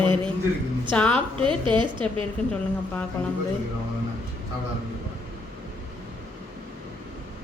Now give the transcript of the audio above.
சாப்பிட்டு டேஸ்ட் எப்படி இருக்குன்னு சொல்லுங்கப்பா குழம்பு. அவ்வளோதானே, சாப்பிட ஆரம்பிக்க போகிறேன்.